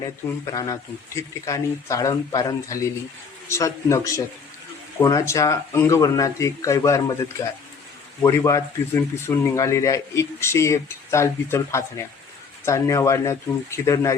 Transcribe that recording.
पाण्यातून प्राणातून ठिकठिकाणी चाळण पारण झालेली छत नक्षत, कोणाच्या अंगवरणाचे कैवार मदतगार, वळिवात पिसून पिसून निघालेल्या 101 चालबिचल फासण्या, चालण्या वाढण्यातून खिदळणारी.